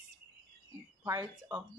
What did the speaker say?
part of